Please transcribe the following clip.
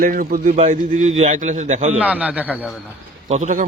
লাইনের উপর দিয়ে বা এদিক দিয়ে যদি যায় তাহলে সেটা দেখাও যাবে না? না, দেখা যাবে না। কত টাকা?